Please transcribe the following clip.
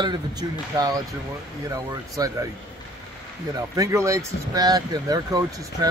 At junior college, and we're excited. You know, Finger Lakes is back, and their coach is